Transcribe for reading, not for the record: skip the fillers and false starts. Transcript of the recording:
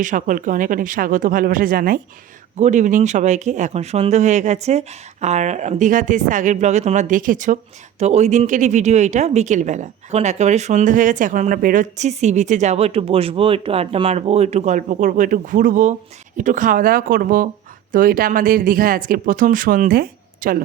সকলকে অনেক অনেক স্বাগত, ভালোবাসা জানাই। গুড ইভিনিং সবাইকে। এখন সন্ধে হয়ে গেছে, আর দীঘাতে এসে আগের ব্লগে তোমরা দেখেছো, তো ওই দিনকেরই ভিডিও এটা বিকেলবেলা। এখন একেবারে সন্ধে হয়ে গেছে, এখন আমরা বেরোচ্ছি, সি বিচে যাবো, একটু বসবো, একটু আড্ডা মারবো, একটু গল্প করবো, একটু ঘুরবো, একটু খাওয়া দাওয়া করবো। তো এটা আমাদের দীঘায় আজকে প্রথম সন্ধে। চলো।